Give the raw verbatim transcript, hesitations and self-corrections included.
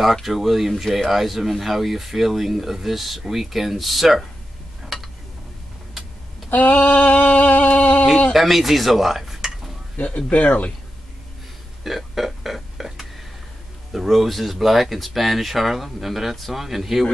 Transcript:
Doctor William J. Eisenman, how are you feeling this weekend, sir? Uh, He, that means he's alive. Yeah, barely. The Rose is Black in Spanish Harlem. Remember that song? And here we